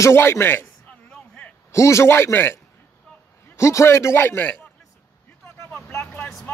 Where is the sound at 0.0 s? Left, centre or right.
Left.